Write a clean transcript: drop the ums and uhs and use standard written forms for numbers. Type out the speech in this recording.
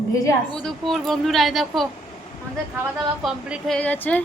ভেজে আসছি। দুপুর বন্ধুরা, এই দেখো আমাদের খাওয়া দাওয়া কমপ্লিট হয়ে গেছে।